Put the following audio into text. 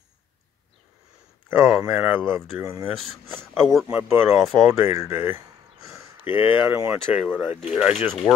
Oh man, I love doing this. I worked my butt off all day today. Yeah, I didn't want to tell you what I did. I just worked.